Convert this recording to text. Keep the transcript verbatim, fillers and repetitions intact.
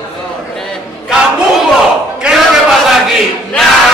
¡Cambumbo! ¿Qué es lo que pasa aquí? ¡Nada!